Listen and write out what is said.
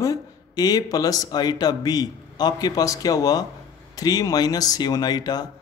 A plus iota B आपके पास क्या हुआ, 3 माइनस 7 आइटा।